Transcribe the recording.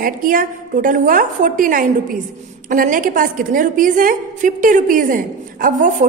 Add किया, total हुआ 49 rupees. Ananya के पास कितने रुपीज हैं? 50 रुपीज हैं। अब वो।